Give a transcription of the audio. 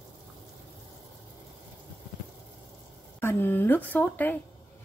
Phần nước sốt đấy.